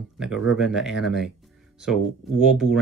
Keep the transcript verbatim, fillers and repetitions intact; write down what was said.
那个日本的 anime。So 我不。